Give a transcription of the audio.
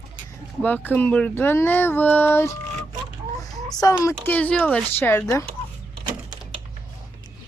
Bakın burada ne var? Salınık geziyorlar içeride.